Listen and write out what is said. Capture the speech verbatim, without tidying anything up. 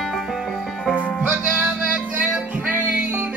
Put down that damn cane.